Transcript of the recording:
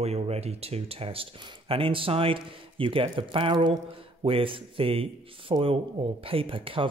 You're ready to test. And inside you get the barrel with the foil or paper cover.